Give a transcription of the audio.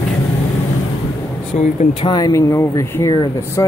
So we've been timing over here the